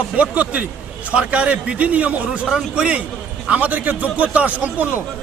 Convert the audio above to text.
Board কর্তৃক সরকারের বিধি নিয়ম অনুসরণ করেই আমাদেরকে যোগ্যতা সম্পন্ন।